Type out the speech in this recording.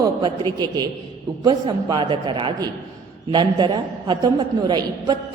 ಪತ್ರಿಕೆಗೆ ಉಪಸಂಪಾದಕರಾಗಿ, ನಂತರ 1920.